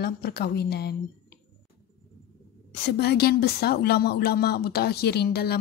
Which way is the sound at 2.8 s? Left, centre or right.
Left.